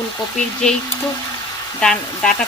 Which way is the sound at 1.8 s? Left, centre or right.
Centre.